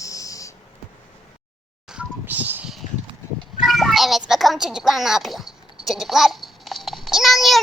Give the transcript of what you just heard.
Evet, bakalım çocuklar ne yapıyor? Çocuklar, inanmıyorum.